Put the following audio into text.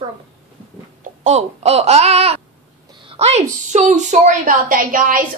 Oh, ah! I am so sorry about that, guys.